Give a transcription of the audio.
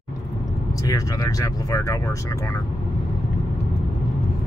So here's another example of where it got worse in a corner.